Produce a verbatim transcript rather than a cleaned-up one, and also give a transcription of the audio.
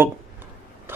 Quốc.